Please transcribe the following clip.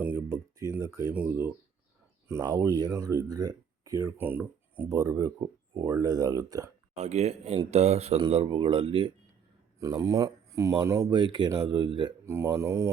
ಭಕ್ತಿಯಿಂದ ಕೈ ಮುಗಿದು ನಾವು ಏನಾದರೂ ಇದ್ದರೆ ಕೇಳಿಕೊಂಡು ಬರಬೇಕು, ಒಳ್ಳೆಯದಾಗುತ್ತೆ. ಹಾಗೆ ಇಂತಹ ಸಂದರ್ಭಗಳಲ್ಲಿ ನಮ್ಮ ಮನೋಬಯಕೆ ಏನಾದರೂ ಇದ್ದರೆ.